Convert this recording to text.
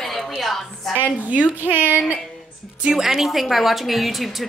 And you can do anything by watching a YouTube